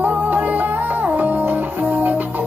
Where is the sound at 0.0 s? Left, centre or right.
Right.